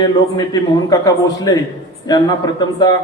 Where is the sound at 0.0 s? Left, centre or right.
Centre.